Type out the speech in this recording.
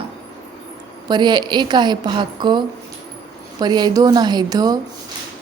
पर्याय 1 आहे पहा क, पर्याय 2 आहे ध.